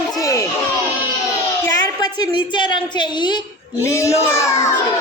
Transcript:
છે. ત્યાર પછી નીચે રંગ છે એ લીલો રંગ છે.